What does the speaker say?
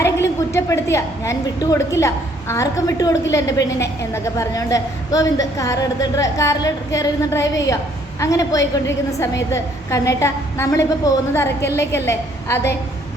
ആരെങ്കിലും കുറ്റപ്പെടുത്തിയാ ഞാൻ വിട്ടുകൊടുക്കില്ല, ആർക്കും വിട്ടുകൊടുക്കില്ല എന്റെ പെണ്ണിനെ എന്നൊക്കെ പറഞ്ഞുകൊണ്ട് ഗോവിന്ദ് കാറെടുത്ത് കാറിൽ കയറിയിരുന്ന് ഡ്രൈവ് ചെയ്യുക. അങ്ങനെ പോയിക്കൊണ്ടിരിക്കുന്ന സമയത്ത് കണ്ണേട്ട, നമ്മളിപ്പോൾ പോകുന്നത് അറയ്ക്കലിലേക്കല്ലേ? അതെ.